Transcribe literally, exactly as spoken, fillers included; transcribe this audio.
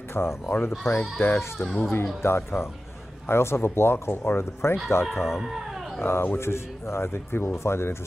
Com, art of the prank dash the movie dot com. I also have a blog called art of the prank dot com, uh, which is, I think people will find it interesting.